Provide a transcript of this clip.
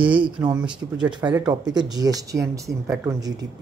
ये इकोनॉमिक्स की project file है, टॉपिक है GST and impact on GDP।